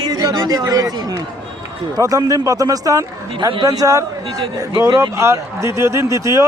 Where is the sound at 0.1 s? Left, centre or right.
Right.